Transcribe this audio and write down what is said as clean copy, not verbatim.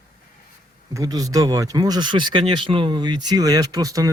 Буду здавати. Може, щось, звісно, і ціле, я ж просто не.